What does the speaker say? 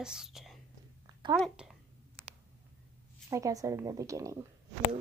Just comment. Like I said in the beginning. No.